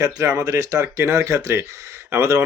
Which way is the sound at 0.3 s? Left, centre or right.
Right.